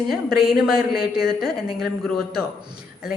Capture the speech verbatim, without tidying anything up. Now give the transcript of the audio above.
കഴിഞ്ഞാൽ ബ്രെയിനുമായി റിലേറ്റ് ചെയ്തിട്ട് എന്തെങ്കിലും ഗ്രോത്തോ അല്ലെങ്കിൽ.